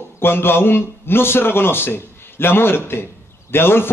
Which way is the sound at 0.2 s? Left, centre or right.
Left.